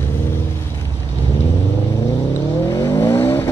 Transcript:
(no speech)